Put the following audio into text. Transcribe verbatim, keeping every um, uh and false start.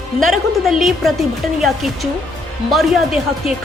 ನರಗುಂದದಲ್ಲಿ ಪ್ರತಿಭಟನೆಯ ಕಿಚ್ಚು, ಮರ್ಯಾದೆ ಹತ್ಯೆ.